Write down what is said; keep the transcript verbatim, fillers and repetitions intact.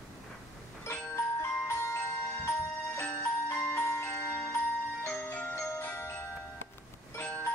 (no speech)